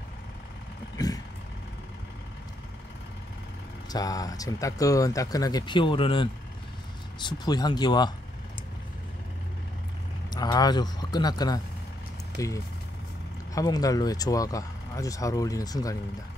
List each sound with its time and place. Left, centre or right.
0.9 s vehicle: centre
3.9 s speech: centre
10.3 s speech: centre
13.6 s speech: centre